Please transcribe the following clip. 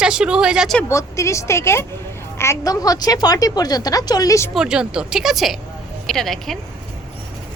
শুরু হয়ে যাচ্ছে 32 থেকে একদম হচ্ছে 40 পর্যন্ত না, 40 পর্যন্ত, ঠিক আছে? এটা দেখেন।